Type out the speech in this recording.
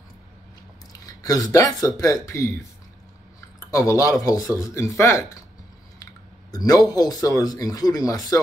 Because that's a pet peeve of a lot of wholesalers. In fact, no wholesalers, including myself,